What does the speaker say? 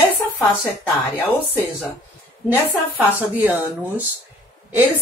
Nessa faixa etária, ou seja, nessa faixa de anos, eles